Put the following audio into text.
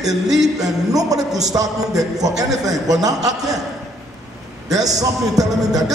A leap and nobody could stop me for anything. But now I can't. There's something telling me that.